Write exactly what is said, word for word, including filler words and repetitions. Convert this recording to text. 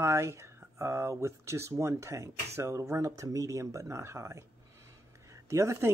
High uh, with just one tank. So it'll run up to medium, but not high. The other thing